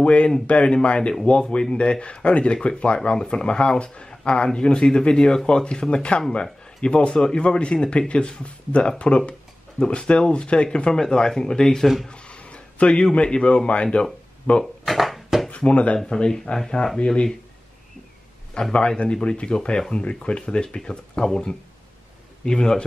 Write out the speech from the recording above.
Wind, bearing in mind it was windy. I only did a quick flight round the front of my house, and you're going to see the video quality from the camera. You've already seen the pictures that I put up that were stills taken from it that I think were decent. So you make your own mind up, but it's one of them for me. I can't really advise anybody to go pay 100 quid for this because I wouldn't, even though it's